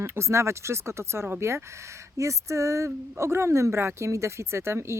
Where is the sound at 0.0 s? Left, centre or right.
Right.